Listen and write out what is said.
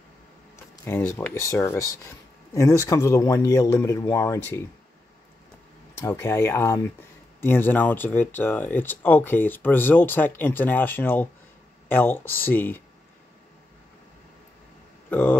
And here's about your service. And this comes with a 1-year limited warranty. Okay, the ins and outs of it, it's okay. It's Braziltech International LC.